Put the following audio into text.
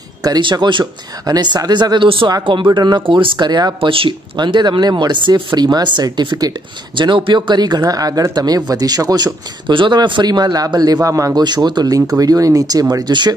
કરી શકો છો. અને સાથે સાથે દોસ્તો, આ કોમ્પ્યુટરના કોર્સ કર્યા પછી અંતે તમને મળશે ફ્રીમાં સર્ટિફિકેટ, જેનો ઉપયોગ કરી ઘણા આગળ તમે વધી શકો છો. તો જો તમે ફ્રીમાં લાભ લેવા માંગો છો તો લિંક વિડીયોની નીચે મળી જશે.